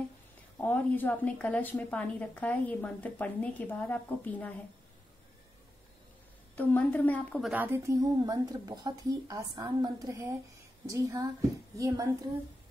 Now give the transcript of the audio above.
और ये जो आपने कलश में पानी रखा है, ये मंत्र पढ़ने के बाद आपको पीना है। तो मंत्र मैं आपको बता देती हूँ, मंत्र बहुत ही आसान मंत्र है। जी हाँ, ये मंत्र।